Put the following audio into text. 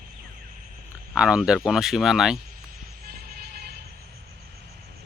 আনন্দের কোনো সীমা নাই।